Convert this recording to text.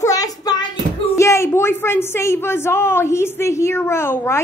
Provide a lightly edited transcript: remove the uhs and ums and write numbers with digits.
Crash Bandicoot! Yay, boyfriend save us all. He's the hero, right?